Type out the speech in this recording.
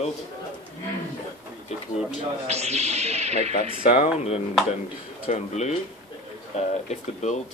It would make that sound and then turn blue. If the build